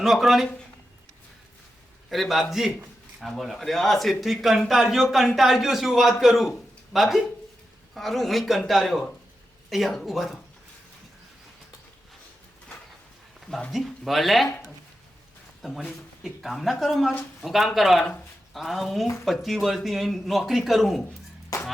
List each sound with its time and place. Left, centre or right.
0.0 s a man's voice: centre
2.0 s a man's voice: centre
13.7 s a man's voice: centre
15.6 s a man's voice: centre
21.5 s a sound: left